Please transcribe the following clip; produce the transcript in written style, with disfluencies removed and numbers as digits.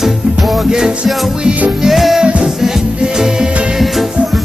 Forget your weakness and dance.